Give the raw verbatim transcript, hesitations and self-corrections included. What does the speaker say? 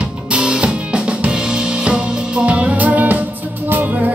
From border to glory.